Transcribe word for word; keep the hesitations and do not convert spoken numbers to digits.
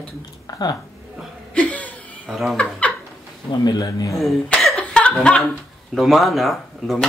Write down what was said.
Ah, Haram. Kama melania. Eh. Ndo maana ndo maana ndo maana.